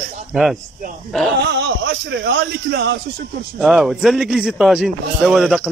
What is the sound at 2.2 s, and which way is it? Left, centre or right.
Speech, right.